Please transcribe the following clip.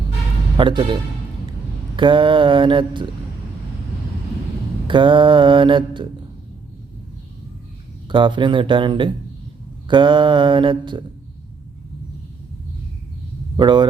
അടുത്തത് കാനത്ത്, കാനത്ത്. കാഫിന് നീട്ടാനുണ്ട്. കാനത്ത്. ഇവിടെ ഓരോ